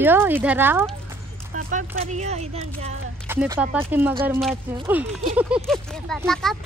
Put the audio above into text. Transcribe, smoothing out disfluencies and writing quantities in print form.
यो इधर आओ। पापा परियो इधर जाओ। मैं पापा की मगरमच्छ हूँ। पापा का।